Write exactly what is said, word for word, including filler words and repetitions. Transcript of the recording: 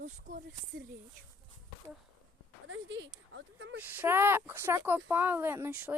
До скорых встреч. Подожди, а вот это мы Ще, ще копали, знайшли.